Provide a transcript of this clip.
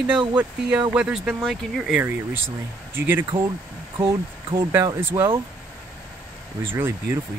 Know what the weather's been like in your area recently. Did you get a cold, cold, cold bout as well? It was really beautiful.